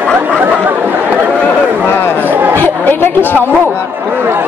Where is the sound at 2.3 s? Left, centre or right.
Right.